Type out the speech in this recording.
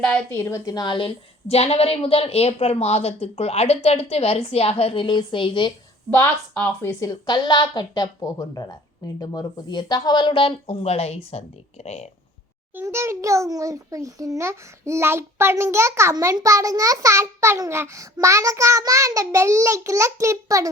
2024இல் ஜனவரி முதல் ஏப்ரல் மாதத்திற்குள் அடுத்தடுத்து வரிசையாக ரிலீஸ் செய்து பாக்ஸ் ஆஃபீஸில் கல்லா கட்டப் போகின்றனர். மீண்டும் ஒரு புதிய தகவலுடன் உங்களை சந்திக்கிறேன். இந்த வீடியோ உங்களுக்கு பிடிச்சிருந்தா லைக் பண்ணுங்க, கமெண்ட் பண்ணுங்க, ஷேர் பண்ணுங்க. மறக்காம அந்த பெல் ஐக்கனை கிளிக் பண்ணுங்க.